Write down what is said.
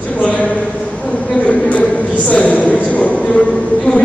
结果呢，那个比赛结果因为。